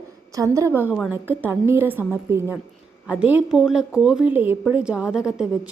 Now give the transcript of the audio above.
சந்திர பகவானுக்கு தண்ணீரை சமர்ப்பிங்க. அதே போல் கோவிலில் எப்படி ஜாதகத்தை வச்சு.